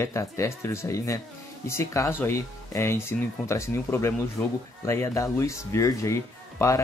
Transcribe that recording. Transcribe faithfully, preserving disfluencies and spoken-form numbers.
Beta testers aí, né? E se caso aí é, em si não encontrasse nenhum problema no jogo, ela ia dar luz verde aí para.